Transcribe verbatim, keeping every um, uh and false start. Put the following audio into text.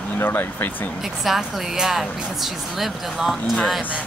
You know, like facing. Exactly, yeah, because she's lived a long time. Yes.